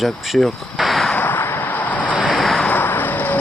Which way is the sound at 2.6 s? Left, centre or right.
Left.